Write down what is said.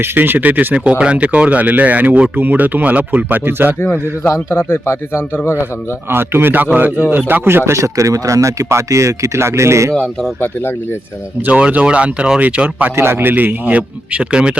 333ने कोकणां ते कव्हर झालेले आहे आणि ओटू मुळे तुम्हाला फुलपातीचा पाती म्हणजे त्याचं अंतरात आहे, पातीचं अंतर बघा समजा. तुम्ही जवळजवळ दाखवू शकता शेतकरी मित्रांना की पाती किती लागलेली आहे. जवळजवळ अंतरावर पाती लागलेली आहे त्याला. जवळजवळ अंतरावर याच्यावर पाती लागलेली आहे. हे शेतकरी मित्र.